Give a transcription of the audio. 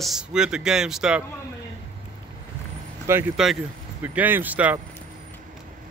We're at the GameStop. Thank you, thank you. The GameStop.